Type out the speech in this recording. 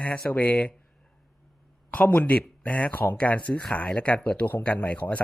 ฮะ survey ข้อมูลดิบนะฮะของการซื้อขายและการเปิดตัวโครงการใหม่ของอ